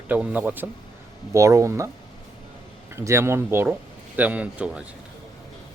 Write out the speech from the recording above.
একটা ওড়না পাচ্ছেন, বড় ওড়না, যেমন বড় তেমন চওড়া।